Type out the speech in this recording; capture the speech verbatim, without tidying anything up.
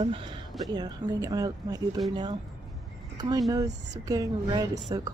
Um, but yeah, I'm gonna get my, my Uber now. Look at my nose, it's getting red, it's so cold.